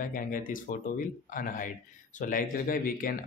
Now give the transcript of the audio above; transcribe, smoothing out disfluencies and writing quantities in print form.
Back and guys, this photo will unhide. So like that guys, we can